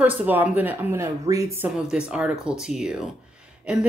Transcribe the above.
First of all, I'm gonna read some of this article to you. And